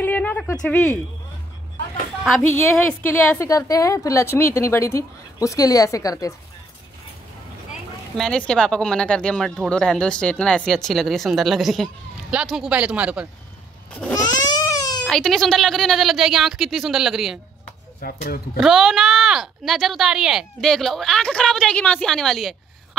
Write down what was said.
लिए ना तो कुछ भी। अभी ये है, इसके लिए ऐसे करते हैं, फिर लक्ष्मी इतनी बड़ी थी उसके लिए ऐसे करते थे। मैंने इसके पापा को मना कर दिया, मत ढूंढो, रहने दो, स्ट्रेटनर ऐसी अच्छी लग रही है, सुंदर लग रही है। ला थूकू पहले तुम्हारे ऊपर। इतनी सुंदर लग रही है, नजर लग जाएगी। आंख कितनी सुंदर लग रही है। रोना, नजर उतारी है, देख लो, आंख खराब हो जाएगी, मासी आने वाली है।